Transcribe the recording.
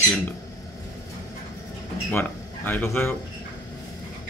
Haciendo. Bueno, ahí los dejo.